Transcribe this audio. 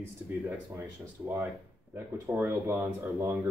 To be the explanation as to why the equatorial bonds are longer.